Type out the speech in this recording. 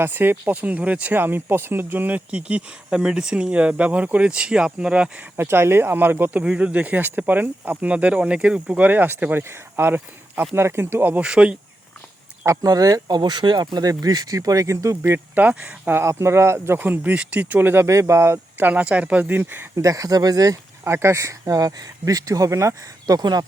গাছে পছন্দ ধরেছে। আমি পছন্দের জন্য কি কি মেডিসিন ব্যবহার করেছি আপনারা চাইলে আমার গত ভিডিও দেখে আসতে পারেন, আপনাদের অনেকের উপকারে আসতে পারে। আর আপনারা কিন্তু অবশ্যই আপনাদের বৃষ্টির পরে কিন্তু বেডটা আপনারা যখন বৃষ্টি চলে যাবে বা টানা 4-5 দিন দেখা যাবে যে আকাশ বৃষ্টি হবে না, তখন।